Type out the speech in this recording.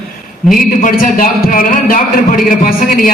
நீட்டு படிச்சா டாக்டர் ஆகலாம், டாக்டர் படிக்கிற பசங்க நீ.